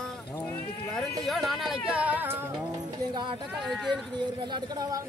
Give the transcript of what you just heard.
இன்னைக்கு வருந்தையோ நான் அழைக்க எங்க ஆட்டக்காரருக்கு எனக்கு நீ ஒரு வெள்ளாட்டு கடை.